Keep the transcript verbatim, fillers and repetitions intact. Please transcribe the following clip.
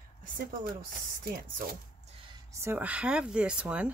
A simple little stencil. So I have this one.